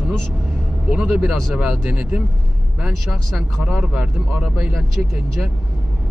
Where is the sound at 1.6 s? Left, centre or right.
Centre.